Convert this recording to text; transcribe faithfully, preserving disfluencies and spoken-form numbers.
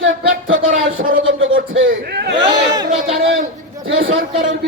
ব্যর্থ করার ষড়যন্ত্র করছে। আপনারা জানেন যে সরকারের।